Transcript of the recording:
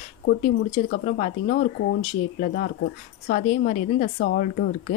கொட்டி முடிச்சதுக்கப்புறம் பார்த்தீங்கன்னா ஒரு கோன் ஷேப்பில் தான் இருக்கும். ஸோ அதே மாதிரி இந்த சால்ட்டும் இருக்குது.